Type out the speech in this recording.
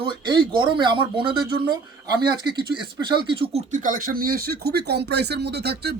তো এই গরমে আমার বোনেদের জন্য আমি আজকে কিছু স্পেশাল কিছু কুর্তির কালেকশন নিয়ে এসেছি। খুবই কম প্রাইসের মধ্যে থাকছে।